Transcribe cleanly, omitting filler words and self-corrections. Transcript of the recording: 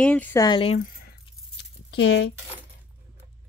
Sale que.